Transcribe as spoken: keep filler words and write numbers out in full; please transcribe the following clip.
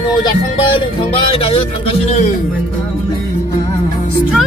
जाखांबाय लोंखांबाय, दायो थांगासिनो।